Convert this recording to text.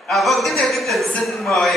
Vâng, tiếp theo chương trình xin mời.